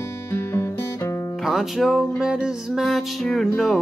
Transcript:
Pancho met his match, you know.